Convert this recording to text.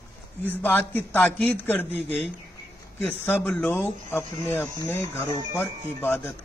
इस बात की ताकीद कर दी गई कि सब लोग अपने अपने घरों पर इबादत।